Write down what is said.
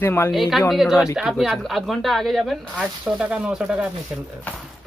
মাল নিয়ে গিয়ে এইখান থেকে জাস্ট অন্যরা বিক্রি করছে। আপনি আধ ঘন্টা আগে যাবেন, 800 টাকা 900 টাকা আপনি সেল।